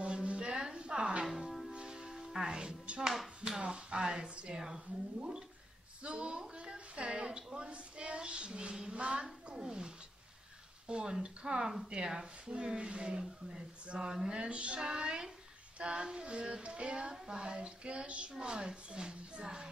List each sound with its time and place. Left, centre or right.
0.0 s music: right
1.2 s music: centre
1.7 s music: centre
3.4 s speech: centre
6.0 s a woman's voice: right
10.9 s a woman's voice: centre